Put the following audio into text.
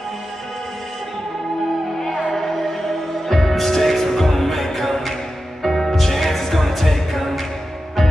Mistakes we're gonna make 'em, chances gonna take 'em.